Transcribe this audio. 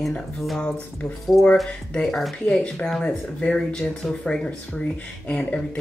In vlogs before. They are pH balanced, very gentle, fragrance free, and everything.